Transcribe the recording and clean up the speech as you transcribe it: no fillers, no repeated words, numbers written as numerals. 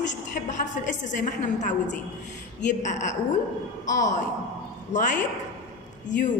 مش بتحب حرف ال S زي ما إحنا متعودين. يبقى أقول I like you.